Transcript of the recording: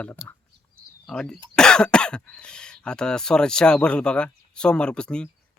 आता आज आता स्वराज शाळा भरल बघा सोमवारपासून.